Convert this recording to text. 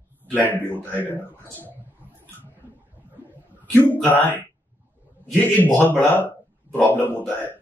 Gland भी होता है गायनेकोमेस्टिया। क्यों कराएं, ये एक बहुत बड़ा प्रॉब्लम होता है।